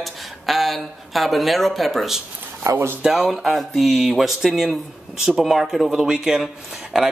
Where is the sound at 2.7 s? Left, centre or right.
Right.